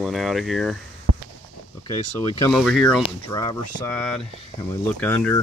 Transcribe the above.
Out of here. Okay, so we come over here on the driver's side and we look under.